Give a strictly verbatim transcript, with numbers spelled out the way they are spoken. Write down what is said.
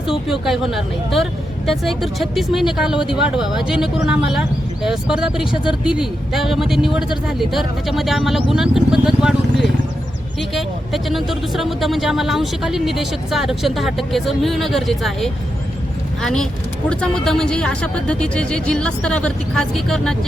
उपयोग काही होणार नाही. तर त्याचा एकतर छत्तीस महिने कालावधी वाढवावा, जेणेकरून आम्हाला अ, स्पर्धा परीक्षा जर दिली, त्यामध्ये निवड जर झाली तर त्याच्यामध्ये आम्हाला गुणांकन पद्धत वाढवून मिळेल. ठीक आहे. त्याच्यानंतर दुसरा मुद्दा म्हणजे आम्हाला अंशकालीन निदेशकचं आरक्षण दहा टक्क्याचं मिळणं गरजेचं आहे. आणि पुढचा मुद्दा म्हणजे अशा पद्धतीचे जे जिल्हा स्तरावरती खाजगीकरणाचे.